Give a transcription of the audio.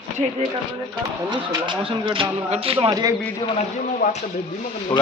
Motion कर डालो कर तू तुम्हारी एक वीडियो बना दी, मैं व्हाट्सएप भेज दी मैं।